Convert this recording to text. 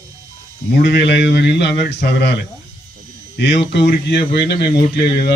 3,500 ఇల్లు అందరికి సదరాలి. ఏ ఒక్క ఊరికి ఇవ్వకపోయినా మేము ఓట్లే లేదా.